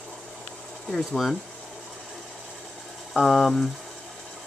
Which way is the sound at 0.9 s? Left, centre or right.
Centre.